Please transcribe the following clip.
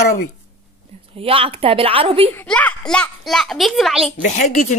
عربي. ضيعك كتاب العربي؟ لا لا لا، بيكذب عليك. بحجة.